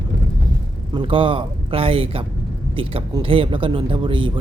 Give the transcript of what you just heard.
มันก็ใกล้กับติดกับกรุงเทพแล้วก็นนทบุรีพอ